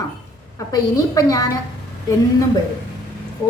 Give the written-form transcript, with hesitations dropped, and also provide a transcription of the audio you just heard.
അപ്പം ഇനിയിപ്പം ഞാൻ എന്നും വരും.